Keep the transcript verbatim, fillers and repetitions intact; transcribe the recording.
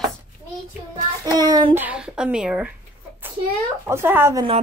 Me too, not And a mirror. Two. Also have another.